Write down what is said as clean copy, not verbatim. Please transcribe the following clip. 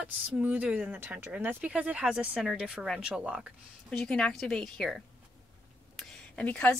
Smoother than the Tundra, and that's because it has a center differential lock, which you can activate here. And because